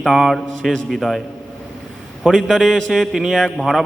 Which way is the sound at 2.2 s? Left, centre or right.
Centre.